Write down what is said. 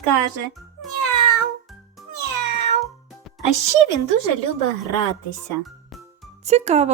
Каже няу, няу. А ще він дуже любить гратися. Цікаво.